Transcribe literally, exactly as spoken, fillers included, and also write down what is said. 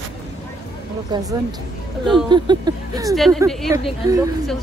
Hello, cousin. Hello. It's ten in the evening and look, still.